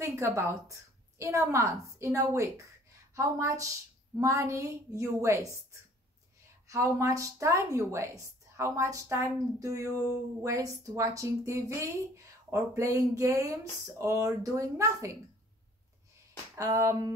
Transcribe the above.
Think about in a month, in a week, how much money you waste, how much time you waste, how much time do you waste watching TV or playing games or doing nothing.